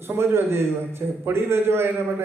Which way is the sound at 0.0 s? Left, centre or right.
Right.